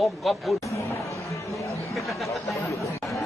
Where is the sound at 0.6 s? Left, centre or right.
Left.